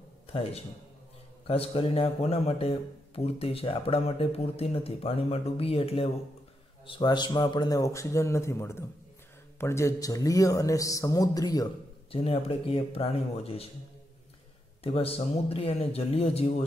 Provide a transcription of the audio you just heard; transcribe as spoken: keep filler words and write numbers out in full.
થાય છે. ખાસ કરીને આ કોના માટે પૂરતી છે? આપણા માટે પૂરતી નથી. પાણીમાં ડૂબીએ એટલે શ્વાસમાં આપણને ઓક્સિજન નથી મળતો, પણ જે જલીય અને સમુદ્રીય, જેને આપણે કહીએ પ્રાણીઓ જે છે, તેવા સમુદ્રી અને જલીય જીવો.